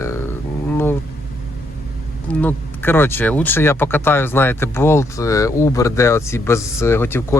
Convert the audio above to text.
Ну, коротше, лучше я покатаю, знаєте, Bolt, Uber, де оці безготівкові.